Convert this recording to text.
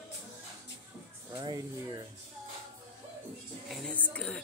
Right here. And it's good.